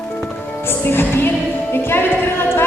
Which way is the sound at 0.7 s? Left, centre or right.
Left.